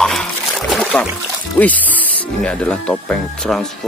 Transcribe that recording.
Mantap. Wih, ini adalah topeng.